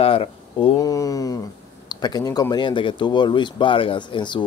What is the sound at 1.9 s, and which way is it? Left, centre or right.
Speech, centre.